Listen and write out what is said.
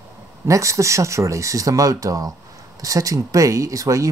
Next to the shutter release is the mode dial. The setting B is where you